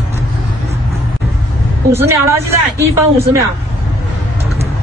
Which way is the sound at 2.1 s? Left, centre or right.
Centre.